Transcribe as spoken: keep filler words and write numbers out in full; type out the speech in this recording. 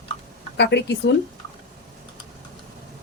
काकडी किसून.